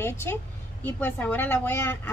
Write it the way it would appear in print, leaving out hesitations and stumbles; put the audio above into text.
Leche. Y pues ahora la voy a